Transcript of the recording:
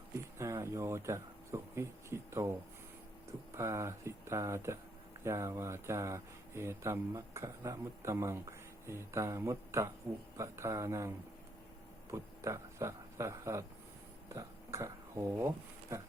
vinayo ca susikkhito, subhāsitā ca yā vācā, etammaṅgalamuttamaṃ. Ettāmuttaupadānaṃ puttānassa saṅgaho,